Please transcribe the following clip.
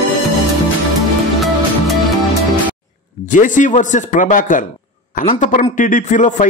JC versus Prabhakar, Anantapuram టీడీపీలో.